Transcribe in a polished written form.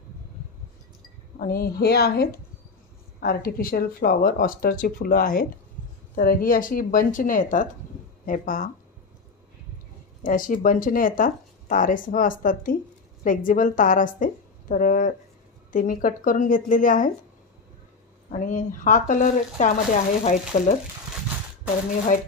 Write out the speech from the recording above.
आणि हे आहेत artificial flower, ऑस्टरची फुलं आहेत. तर ही अशी बंचने येतात, हे पहा, ही अशी बंचने येतात, तारेसह असतात, ती फ्लेक्झिबल तार असते. तर ते मी कट करून घेतलेली आहेत. आणि हा कलर त्यामध्ये आहे व्हाईट कलर, तर मी व्हाईट.